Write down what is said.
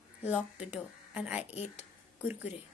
Locked the door, and I ate kurkure.